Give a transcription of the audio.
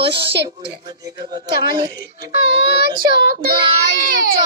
Shit, क्या नहीं, chocolate.